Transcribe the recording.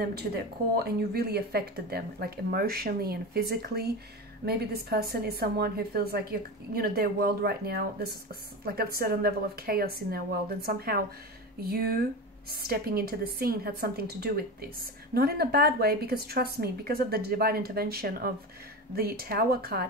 Them to their core, and you really affected them, like emotionally and physically. Maybe this person is someone who feels like you know, their world right now, there's like a certain level of chaos in their world, and somehow you stepping into the scene had something to do with this. Not in a bad way, because trust me, because of the divine intervention of the Tower card,